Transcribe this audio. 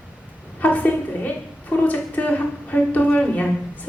학생들의 프로젝트 활동을 위한.